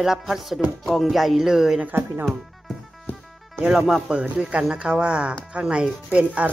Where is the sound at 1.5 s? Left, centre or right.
Centre.